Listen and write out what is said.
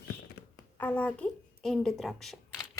అలాగే ఎండు ద్రాక్ష.